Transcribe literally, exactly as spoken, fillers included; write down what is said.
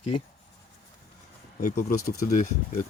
No i po prostu wtedy, jak